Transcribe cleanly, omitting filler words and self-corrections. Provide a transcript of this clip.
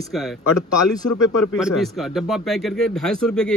इसका है 48 रुपए पर पीस का डब्बा पैक करके 250 रुपए के।